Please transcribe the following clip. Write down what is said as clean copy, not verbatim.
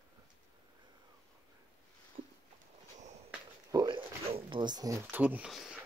Voy, dos turnos.